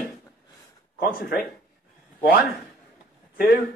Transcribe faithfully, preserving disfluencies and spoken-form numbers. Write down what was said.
Concentrate. One, two.